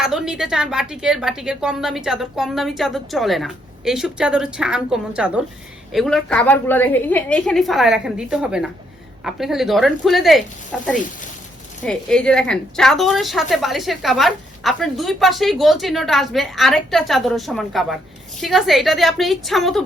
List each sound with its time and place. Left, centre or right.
0.0 s a woman's voice: centre